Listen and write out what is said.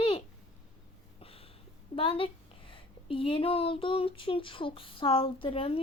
Ben de yeni olduğum için çok saldıramıyorum.